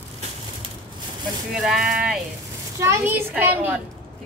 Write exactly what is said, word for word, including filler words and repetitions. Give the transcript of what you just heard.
มันคืออะไร Chinese พริกไทยอ่อน candy.